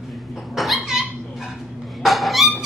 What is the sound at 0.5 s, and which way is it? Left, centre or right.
Dog, centre.